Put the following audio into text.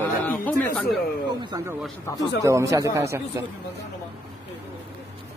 后面三个，我是打算。对，我们下去看一下。对。